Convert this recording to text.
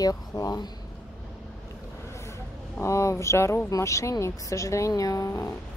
Ехала в жару в машине, к сожалению,